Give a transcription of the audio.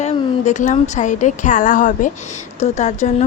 দেখলাম সাইডে খেলা হবে, তো তার জন্য।